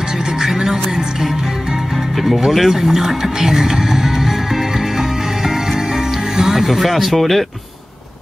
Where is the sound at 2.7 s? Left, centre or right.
Centre.